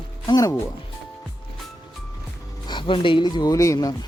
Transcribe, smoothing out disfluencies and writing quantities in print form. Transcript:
അങ്ങനെ പോവാം. അപ്പം ഡെയിലി ജോലി ചെയ്യുന്ന.